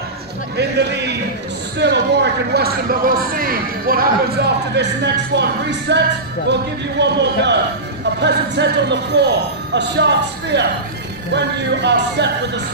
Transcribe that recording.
In the lead, still a Warwick and Weston, but we'll see what happens after this next one. Reset, we'll give you one more go. A peasant's head on the floor, a sharp spear. When you are set with the